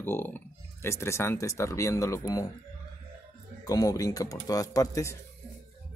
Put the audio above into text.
Algo estresante estar viéndolo cómo brinca por todas partes.